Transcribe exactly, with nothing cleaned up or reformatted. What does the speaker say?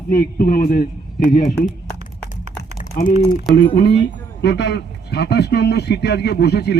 আপনি একটু আমাদের স্টেজে আসুন। আমি উনি টোটাল সাতাশ নম্বর সিটে আজকে বসেছিলেন।